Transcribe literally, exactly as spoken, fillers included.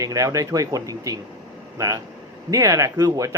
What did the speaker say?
งแล้วได้ช่วยคนจริงๆนะเนี่ยแหละคือหัวใจ